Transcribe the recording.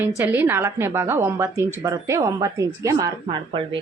ಇಂಚಲ್ಲಿ ನಾಲ್ಕನೇ ಭಾಗ 9 ಇಂಚ್ ಬರುತ್ತೆ. 9 ಇಂಚ್ಗೆ ಮಾರ್ಕ್ ಮಾಡ್ಕೊಳ್ಬೇಕು.